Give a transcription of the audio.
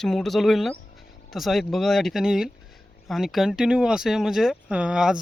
Motor चालू होईल ना, तसा एक बघा या ठिकाणी येईल आणि कंटिन्यू असे म्हणजे आज.